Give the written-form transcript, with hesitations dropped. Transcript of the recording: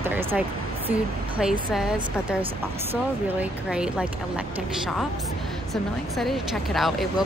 There's like food places, but there's also really great like eclectic shops. So I'm really excited to check it out. It will